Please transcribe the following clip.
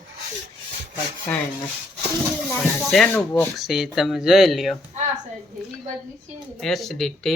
પણ કાંઈ નહીં. પણ આ શેનું બોક્સ છે એ તમે જોઈ લ્યો. આ સાઈડ છે, ઈ બાજુ છે ને. HD.